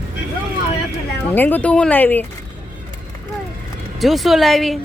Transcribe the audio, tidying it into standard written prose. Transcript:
ગંગુ, તું શું લાવી? જ્યુસો લાવી.